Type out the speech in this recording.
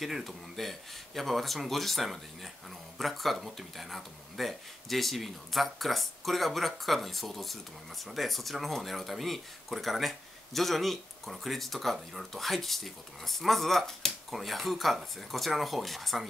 けれると思うんで、やっぱ私も50歳までにね、ブラックカード持ってみたいなと思うんで、 JCB のザ・クラス、これがブラックカードに相当すると思いますので、そちらの方を狙うためにこれからね、徐々にこのクレジットカードいろいろと廃棄していこうと思います。まずはこの Yahoo カードですね。こちらの方にもハサミ。